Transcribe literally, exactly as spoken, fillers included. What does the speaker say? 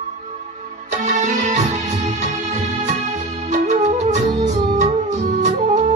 (no speech)